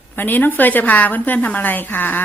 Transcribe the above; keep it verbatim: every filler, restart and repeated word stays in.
วันนี้น้องเฟยจะพาเพื่อนๆทำอะไรคะ?